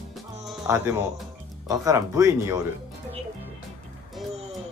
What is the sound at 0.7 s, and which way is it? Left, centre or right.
Speech, centre.